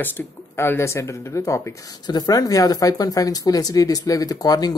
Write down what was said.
I'll just enter into the topic. So the front we have the 5.5 inch full HD display with the Corning.